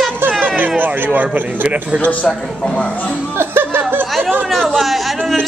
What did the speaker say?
You are putting in good effort. You're second from last. I don't know why. I don't understand.